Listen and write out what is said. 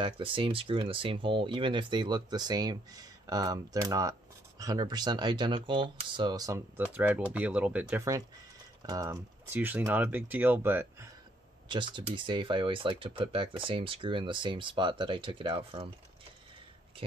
Back the same screw in the same hole. Even if they look the same, they're not 100% identical, so the thread will be a little bit different. It's usually not a big deal, but just to be safe, I always like to put back the same screw in the same spot that I took it out from.